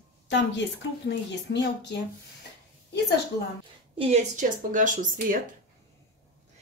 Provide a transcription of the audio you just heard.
Там есть крупные, есть мелкие. И зажгла. И я сейчас погашу свет.